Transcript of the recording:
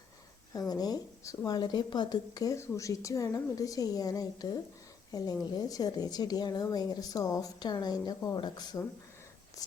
അങ്ങനെ വളരെ പതുക്കെ സൂക്ഷിച്ച് വേണം ഇത് ചെയ്യാനായിട്ട്. അല്ലെങ്കിൽ ചെറിയ ചെടിയാണ്, ഭയങ്കര സോഫ്റ്റാണ് അതിന്റെ കോഡക്സും.